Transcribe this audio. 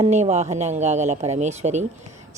వాహనంగా గల పరమేశ్వరి.